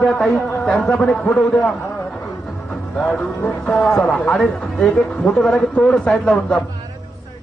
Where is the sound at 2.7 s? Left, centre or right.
Centre.